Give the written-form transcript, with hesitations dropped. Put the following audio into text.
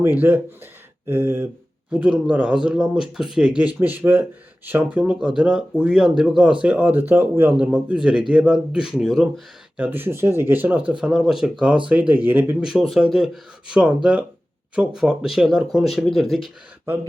Ile bu durumlara hazırlanmış, pusuya geçmiş ve şampiyonluk adına uyuyan devi Galatasaray'ı adeta uyandırmak üzere diye ben düşünüyorum. Yani düşünsenize, geçen hafta Fenerbahçe Galatasaray'ı da yenebilmiş olsaydı şu anda çok farklı şeyler konuşabilirdik. Ben